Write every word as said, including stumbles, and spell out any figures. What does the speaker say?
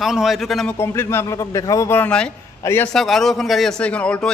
Sound হয়, এইটো কাৰণে মই কমপ্লিট মই আপোনালোকক দেখাব পৰা নাই। আৰু ইয়াত চাওক, আৰু এখন গাড়ী আছে, এইখন অল্টো।